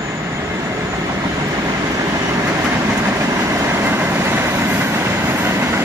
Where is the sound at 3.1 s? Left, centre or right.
Right.